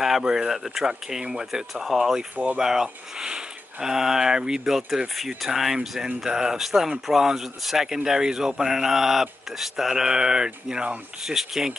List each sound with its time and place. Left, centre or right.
0.0 s speech: centre
2.3 s speech: right
2.6 s speech: centre
4.6 s speech: centre